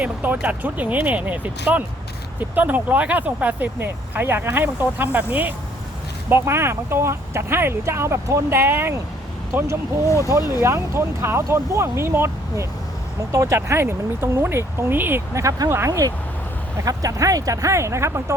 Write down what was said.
บางโตจัดชุดอย่างนี้เนี่ย10 ต้น 10 ต้น600ค่าส่ง80เนี่ยใครอยากจะให้บางโตทำแบบนี้ บอกมาบางโตจัดให้หรือจะเอาแบบโทนแดง โทนชมพู โทนเหลือง โทนขาว โทนม่วงมีหมดนี่บางโตจัดให้เนี่ยมันมีตรงนู้นอีกตรงนี้อีกนะครับ ข้างหลังอีก นะครับ จัดให้จัดให้นะครับบางโต